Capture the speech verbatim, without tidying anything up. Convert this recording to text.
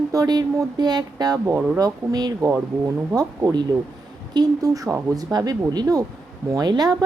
অন্তরের মধ্যে একটা বড় রকমের গর্ব অনুভব করিল, কিন্তু সহজভাবে বলিল, ময়লা।